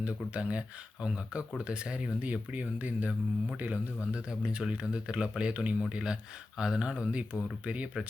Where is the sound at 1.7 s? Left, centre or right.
Right.